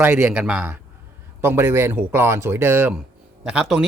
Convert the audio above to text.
ไล่เรียงกันมา ตรงบริเวณหูกรอนสวยเดิมนะครับตรงนี้